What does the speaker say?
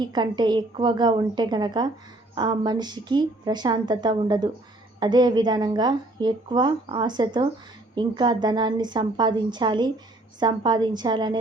కంటే ఎక్కువగా ఉంటే గనక ఆ మనిషికి ప్రశాంతత ఉండదు. అదే విధానంగా ఎక్కువ ఆశతో ఇంకా ధనాన్ని సంపాదించాలి సంపాదించాలి అనే.